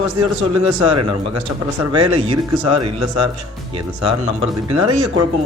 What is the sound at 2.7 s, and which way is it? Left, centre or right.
Speech, right.